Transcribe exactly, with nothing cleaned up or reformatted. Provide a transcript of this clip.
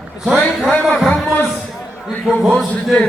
Sayın Kaymakamımız mikrofon sizde.